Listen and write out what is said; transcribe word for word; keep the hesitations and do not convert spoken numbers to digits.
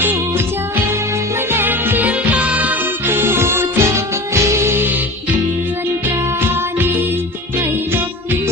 คู่ใจ มาแนบเคียงข้างคู่ใจ เดือนปราณีไม่หลบหนี